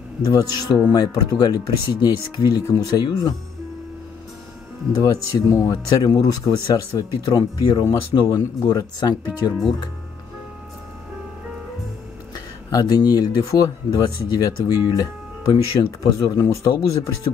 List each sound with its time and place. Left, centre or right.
0.2 s speech: left
5.0 s speech: left
12.7 s speech: left
16.3 s speech: left